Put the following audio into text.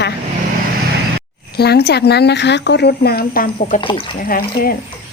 หลังจากนั้นนะคะก็รดน้ำตามปกตินะคะเพื่อน